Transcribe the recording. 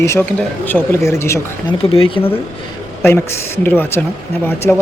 G ഷോക്കിന്റെ ഷോപ്പിൽ കയറി. G shock ഞാനിപ്പോൾ ഉപയോഗിക്കുന്നത് ടൈമെക്സിന്റെ ഒരു വാച്ചാണ്. ഞാൻ വാച്ച് ലവർ.